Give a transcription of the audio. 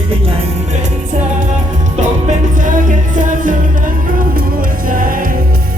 ก็ยังเป็นเธอ ต้องเป็นเธอแค่เธอเท่านั้นเพราะหัวใจ